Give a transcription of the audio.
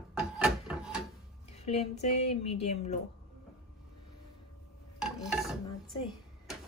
Flame चाहिँ medium लो। यसमा चाहिँ।